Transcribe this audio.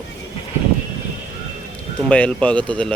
ತುಂಬ ಹೆಲ್ಪ್ ಆಗುತ್ತದೆಲ್ಲ.